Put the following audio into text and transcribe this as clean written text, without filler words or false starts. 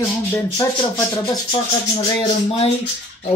بين فترة وفترة، بس فقط نغير المي.